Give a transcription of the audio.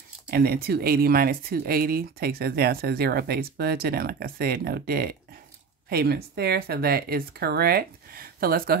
And then 280 minus 280 takes us down to a zero-based budget. And like I said, no debt payments there. So that is correct. So let's go